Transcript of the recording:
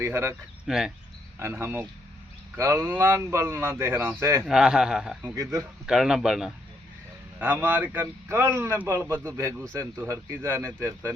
હરખ. હે. અને હમો કળના બળના દેહરા છે. હા હા હા હા હું કીધું? કળના બળના. હમારી કન કળ ને બળ બધું ભેગું છે ને તું હરકી જાને તેર તને.